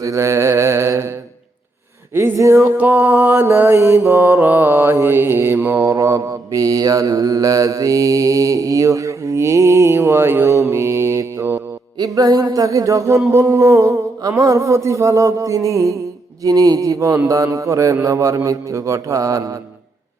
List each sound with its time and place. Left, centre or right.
0.0 s mantra: right
2.1 s music: right
2.7 s mantra: right
5.9 s mantra: right
11.9 s music: right
16.4 s mantra: right